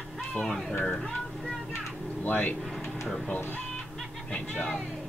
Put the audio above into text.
Full in her light purple paint job.